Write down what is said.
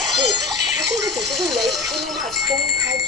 不，他甚至组织认为 Elon Musk 公开。